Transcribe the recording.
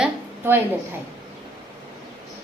Toilet आहे.